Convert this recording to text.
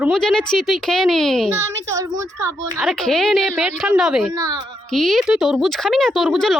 তরমুজ এনেছি, তুই খেয়ে নে। না, আমি তরমুজ খাবো না। আরে খেয়ে নে, পেট ঠান্ডা হবে। না। কি, তুই তরমুজ খাবি না? তরমুজের।